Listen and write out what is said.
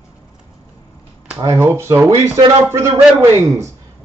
I hope so. We start off for the Red Wings.